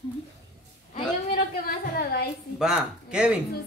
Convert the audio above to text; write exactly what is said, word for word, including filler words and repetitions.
Ay, yo miro que más a la Daisy. Va, Kevin.